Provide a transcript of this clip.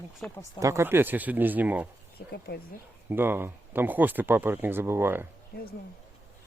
Все поставила. Та капець, я сьогодні знімав. Це капець, да? Да. Там хости папоротник забиває. Я знаю.